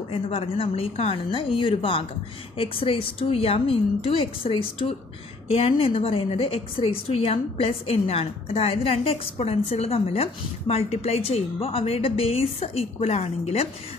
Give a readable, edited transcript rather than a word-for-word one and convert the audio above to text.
എന്ന് പറഞ്ഞ് നമ്മൾ ഈ കാണുന്ന ഈ ഒരു ഭാഗം x raise to m into x raise to n എന്ന് പറയുന്നത് x raise to m plus n ആണ്. അതായത് രണ്ട് എക്സ്പോണൻസുകൾ തമ്മിൽ മൾട്ടിപ്ലൈ ചെയ്യുമ്പോൾ അവയുടെ ബേസ് ഈക്വൽ ആണെങ്കിൽ